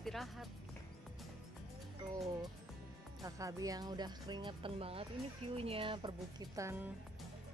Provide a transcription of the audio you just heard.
Istirahat. Tuh, Kakak yang udah keringetan banget. Ini view-nya perbukitan.